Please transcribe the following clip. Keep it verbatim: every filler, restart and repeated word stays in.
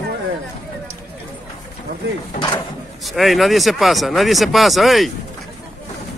Ey, nadie se pasa, nadie se pasa, ey.